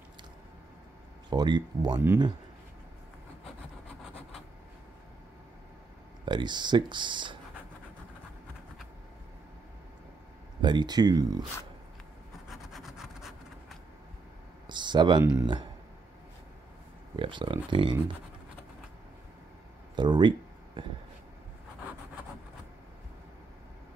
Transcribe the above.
41, 36, 32, 7. We have 17, 3.